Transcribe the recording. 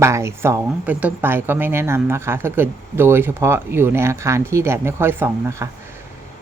บ่าย 2เป็นต้นไปก็ไม่แนะนำนะคะ ถ้าเกิดโดยเฉพาะอยู่ในอาคารที่แดดไม่ค่อยส่องนะคะ